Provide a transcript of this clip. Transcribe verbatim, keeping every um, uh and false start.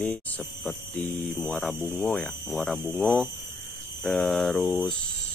Seperti Muara Bungo ya, Muara Bungo, terus.